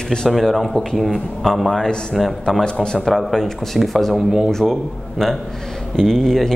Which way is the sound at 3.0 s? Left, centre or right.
Centre.